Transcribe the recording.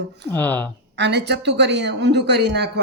હા. આને ચત્તું કરીને ઊંધું કરી નાખવાનું.